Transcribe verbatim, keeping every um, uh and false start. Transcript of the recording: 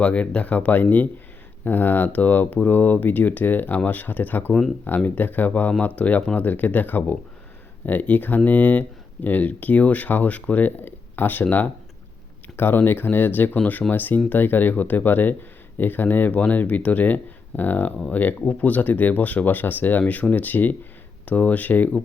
বাঘের দেখা পাইনি। তো পুরো ভিডিওতে আমার সাথে থাকুন, আমি দেখা পাওয়া মাত্রই আপনাদেরকে দেখাবো। এখানে কেউ সাহস করে আসে না, কারণ এখানে যে কোনো সময় ছিনতাইকারী হতে পারে। এখানে বনের ভিতরে এক উপজাতিদের বসবাস আছে আমি শুনেছি। তো সেই।